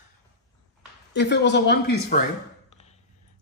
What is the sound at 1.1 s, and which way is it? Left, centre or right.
Speech, left.